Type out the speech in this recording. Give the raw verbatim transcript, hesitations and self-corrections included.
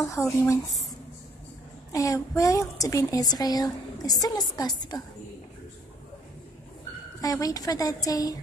Holy ones. I will to be in Israel as soon as possible. I wait for that day.